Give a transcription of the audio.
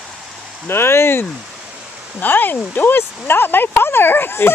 Nein! Nein, du bist not my father.